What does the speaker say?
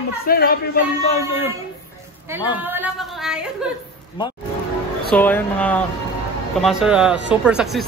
Sir, happy Valentine's. Ayun. Hello, wala pa akong ayos. Ma'am. So ayun mga kamaster, super success.